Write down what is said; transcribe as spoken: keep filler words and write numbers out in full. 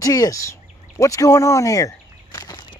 Tortillas. What's going on here?